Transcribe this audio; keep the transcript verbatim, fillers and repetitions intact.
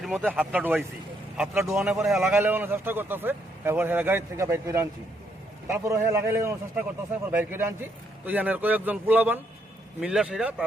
এর মধ্যে হাতটা ডুবাইছি, হাতটা ডুবানোর পরে হ্যাঁ লাগাই লাগানোর চেষ্টা করতেছে, এরপর হ্যাঁ গাড়ির থেকে বাইর করে আনছি। তারপরে হ্যাঁ লাগাই লাগানোর চেষ্টা করতেছে, এরপর বাইর করে আনছি। তো ইয়ানের কয়েকজন পোলাবান মিল্লা সেরা।